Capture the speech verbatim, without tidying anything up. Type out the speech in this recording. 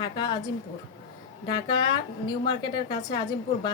Dhaka Azimpur, Dhaka new মার্কেটের কাছে আজিমপুর।